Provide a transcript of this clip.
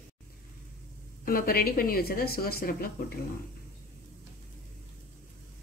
நம்ம இப்போ ரெடி பண்ணி வச்சதை சுகர் சிரப்பில் போட்டுடலாம்.